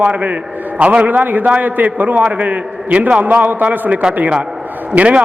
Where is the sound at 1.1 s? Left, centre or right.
Right.